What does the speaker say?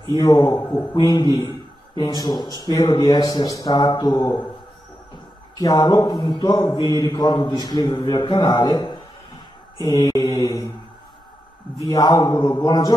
Io quindi penso, spero di essere stato chiaro, appunto, vi ricordo di iscrivervi al canale e vi auguro buona giornata.